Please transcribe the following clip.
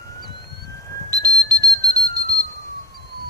(no speech)